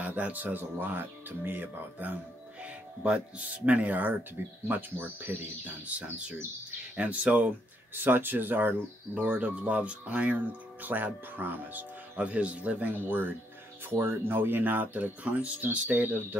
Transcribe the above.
That says a lot to me about them. But many are to be much more pitied than censured. And so, such is our Lord of Love's ironclad promise of his living word. For know ye not that a constant state of